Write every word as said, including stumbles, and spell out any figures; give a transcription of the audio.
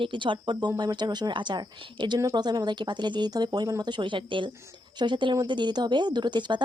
একটি ঝটপট বোম্বাই মরিচের রসুনের আচার। এর জন্য প্রথমে আমাদেরকে পাতিলে দিয়ে দিতে হবে পরিমাণ মতো সরিষার তেল। সরিষার তেলের মধ্যে দিয়ে দিতে হবে দুটো তেজপাতা।